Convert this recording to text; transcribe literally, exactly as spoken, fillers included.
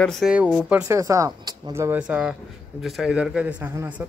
से ऊपर से ऐसा मतलब ऐसा जैसा इधर का जैसा है ना सर।